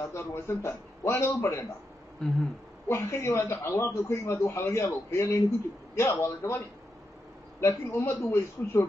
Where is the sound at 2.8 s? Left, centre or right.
Left.